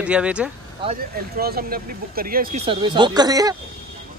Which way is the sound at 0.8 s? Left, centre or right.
Right.